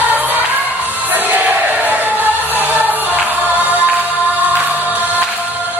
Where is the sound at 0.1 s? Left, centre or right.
Right.